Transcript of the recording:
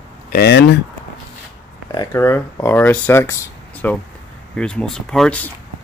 And Acura RSX. So here's most of the parts.